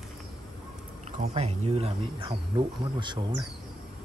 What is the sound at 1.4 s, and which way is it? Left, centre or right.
Speech, centre.